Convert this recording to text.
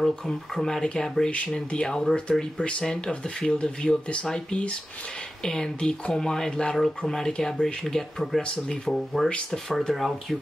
Chromatic aberration in the outer 30% of the field of view of this eyepiece, and the coma and lateral chromatic aberration get progressively worse the further out you